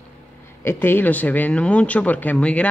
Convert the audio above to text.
Este hilo se ve mucho porque es muy grande.